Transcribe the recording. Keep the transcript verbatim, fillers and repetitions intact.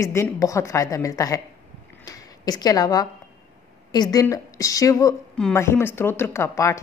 इस दिन बहुत फ़ायदा मिलता है। इसके अलावा इस दिन शिव महिम स्तोत्र का पाठ।